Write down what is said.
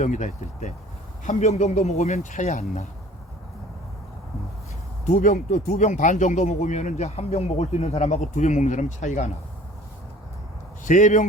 병이다 했을 때 한 병 정도 먹으면 차이 안 나. 두 병, 또 두 병 반 정도 먹으면 이제 한 병 먹을 수 있는 사람하고 두 병 먹는 사람 차이가 나. 세 병.